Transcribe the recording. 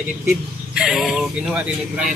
Gifted. So, kinuha din ni Brian.